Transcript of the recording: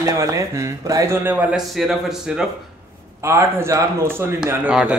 मिलने वाले हैं। प्राइस होने वाला है सिर्फ और सिर्फ 8,999।